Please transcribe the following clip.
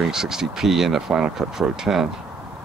60p in the Final Cut Pro 10.